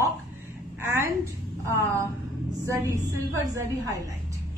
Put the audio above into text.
And zari, silver zari highlight.